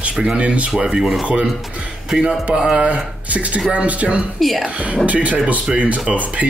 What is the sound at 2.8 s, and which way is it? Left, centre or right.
Speech, right.